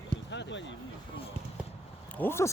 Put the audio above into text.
사야 돼요. 이분이 없던 거야. 없어.